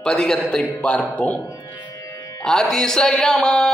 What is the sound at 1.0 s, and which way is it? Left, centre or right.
Speech, centre.